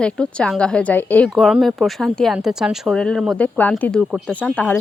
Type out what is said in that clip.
একটু চাঙ্গা হয়ে যায়। এই গরমে প্রশান্তি আনতে চান, শরীরের মধ্যে ক্লান্তি দূর করতে চান, তাহলে।